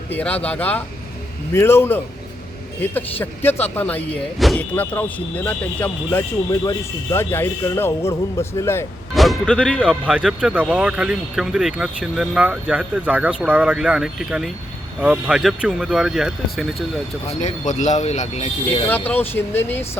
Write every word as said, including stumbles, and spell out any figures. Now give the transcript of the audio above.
तेरा जागा मिळवणं हे तर शक्यच आता नाही आहे. एकनाथराव शिंदेना त्यांच्या मुलाची उमेदवारी सुद्धा जाहीर करणं अवघड होऊन बसलेलं आहे. अ, कुठेतरी अ, भाजपच्या दबावाखाली मुख्यमंत्री एकनाथ शिंदेंना जे आहेत ते जागा सोडाव्या लागल्या. अनेक ठिकाणी अ, भाजपचे उमेदवार जे आहेत ते सेनेच्या याच्यात अनेक बदलावे लागण्याची वेळ आली. एकनाथराव शिंदेनी.